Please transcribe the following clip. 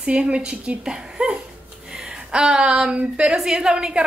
Sí, es muy chiquita. Pero sí es la única